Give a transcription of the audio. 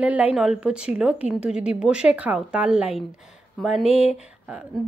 Line অল্প ছিল, কিন্তু যদি বসে খাও তার লাইন মানে।